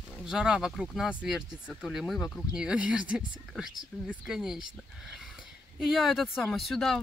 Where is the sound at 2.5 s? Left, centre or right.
Centre.